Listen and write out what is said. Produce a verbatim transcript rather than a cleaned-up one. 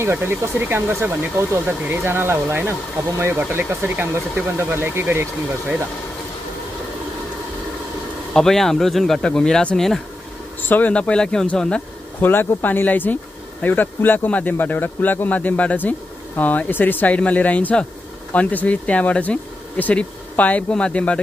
घट्टले कसरी काम गर्छ भन्ने कौतूहल त धेरैजनालाई होला हैन। अब म यो घट्टले कसरी काम गर्छ त्यो पनि तपाईहरुलाई एकै गरी एक्सप्लेन गर्छु है त। अब यहाँ हाम्रो जुन घट्ट घुमिरहेछ नि हैन, सबैभन्दा पहिला के हुन्छ भन्दा खोलाको पानीलाई चाहिँ एउटा कुलाको माध्यमबाट एउटा कुलाको माध्यमबाट चाहिँ यसरी साइडमा लिएर आइन्छ। अनि त्यसपछि त्यहाँबाट चाहिँ यसरी पाइपको माध्यमबाट।